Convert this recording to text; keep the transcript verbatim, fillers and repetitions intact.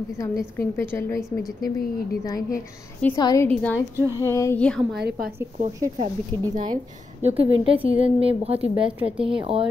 के सामने स्क्रीन पे चल रहा है। इसमें जितने भी डिज़ाइन हैं, ये सारे डिज़ाइन जो हैं ये हमारे पास एक क्रोशेट फैब्रिक के डिज़ाइन जो कि विंटर सीज़न में बहुत ही बेस्ट रहते हैं और।